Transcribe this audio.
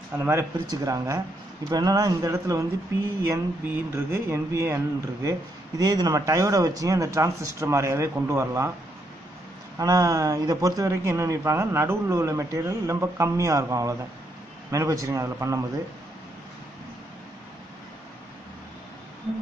அந்த மாதிரி பிரிச்சுக்கிறாங்க. இப்போ என்னென்னா இந்த இடத்துல வந்து பிஎன்பின்னு இருக்குது, என்பிஎன் இருக்குது. இதே இது நம்ம டயோடை வச்சியும் அந்த டிரான்சிஸ்டர் மாதிரியாகவே கொண்டு வரலாம். ஆனால் இதை பொறுத்த வரைக்கும் என்ன நினைப்பாங்க, நடுவில் உள்ள மெட்டீரியல் ரொம்ப கம்மியாக இருக்கும், அவ்வளோதான் மேனுஃபேக்சரிங் அதில் பண்ணும்போது.